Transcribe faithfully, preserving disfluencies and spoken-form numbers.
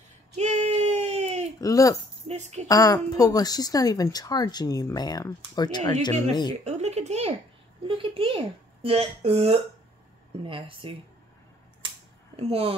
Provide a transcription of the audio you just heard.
Yay! Look, Let's get you uh, Pogo, she's not even charging you, ma'am. Or yeah, charging me. A, oh, look at there. Look at there. Uh, nasty. One.